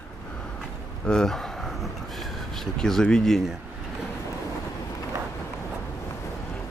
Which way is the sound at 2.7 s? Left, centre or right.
Centre.